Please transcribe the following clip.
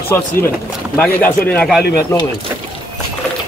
Sòti men. M pa gen gazolin ak alimèt non men.